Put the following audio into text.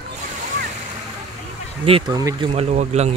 Dito, medyo maluwag lang.